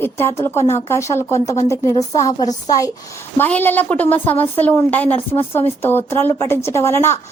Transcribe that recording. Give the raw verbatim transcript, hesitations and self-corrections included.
విద్యార్థులు కొన్ని అవకాశాలు కొంతమందికి నిరుత్సాహపరుస్తాయి. మహిళల కుటుంబ సమస్యలు ఉంటాయి. నరసింహస్వామి స్తోత్రాలు పఠించడం వలన.